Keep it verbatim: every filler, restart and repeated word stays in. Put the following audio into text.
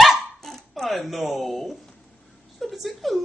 I know. Stop it.